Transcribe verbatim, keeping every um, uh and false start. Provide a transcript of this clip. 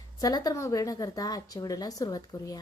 चला तर मग वेळ न करता आजच्या व्हिडिओला सुरुवात करूया.